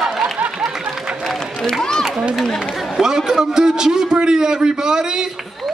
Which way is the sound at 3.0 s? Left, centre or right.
Centre.